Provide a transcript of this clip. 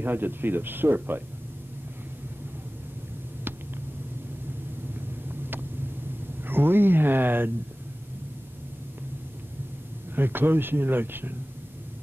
300 feet of sewer pipe. We had a close election.